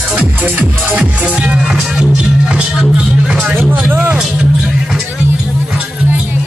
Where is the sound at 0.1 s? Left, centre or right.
Centre.